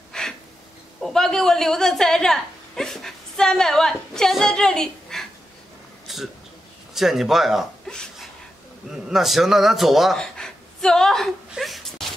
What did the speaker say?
我爸给我留的财产300万全在这里。这见你爸呀？那行，那咱走吧。走。